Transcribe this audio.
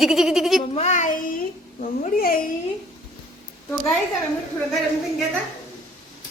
મમ્મા આઈ, મમ્મુડી આઈ. તો ગાઈસ, અમે મીઠું ઘરે મૂકીને ગયા હતા.